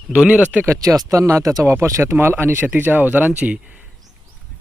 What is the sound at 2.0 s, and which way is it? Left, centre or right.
Speech, right.